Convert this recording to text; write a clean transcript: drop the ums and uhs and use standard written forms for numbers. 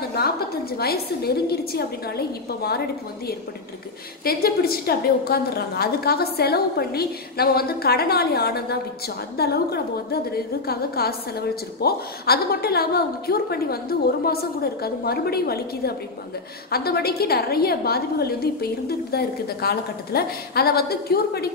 45 வயசு நெருங்கிருச்சு அப்படின்னாலே இப்போ மாரடைப்பு வந்து ஏற்பட்டுட்டு இருக்கு. நெஞ்சை பிடிச்சிட்டு அப்படியே உட்காந்துடுறாங்க. அதுக்காக செலவு பண்ணி நம்ம வந்து கடனாளி ஆனதான் மிச்சம். அந்த அளவுக்கு நம்ம வந்து அந்த இதுக்காக காசு செலவழிச்சிருப்போம். அது மட்டும் இல்லாமல் அவங்க க்யூர் பண்ணி வந்து ஒரு மாசம் கூட இருக்காது, மறுபடியும் வலிக்குது அப்படிம்பாங்க. அந்த மணிக்கு நிறைய பாதிப்புகள் வந்து இப்போ இருந்துட்டு தான் இருக்கு இந்த காலகட்டத்தில். அதை வந்து க்யூர் பண்ணி.